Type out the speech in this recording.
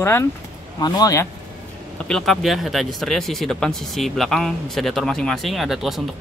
Manual ya, tapi lengkap dia head adjusternya, sisi depan sisi belakang bisa diatur masing-masing. Ada tuas untuk